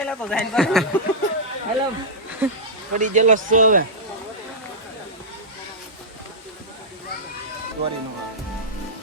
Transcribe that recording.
પડી ગયેલો છે હવે. ચોરી નો.